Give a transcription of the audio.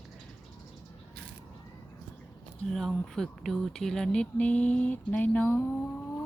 ลองฝึกดูทีละนิดนิดน้อยๆ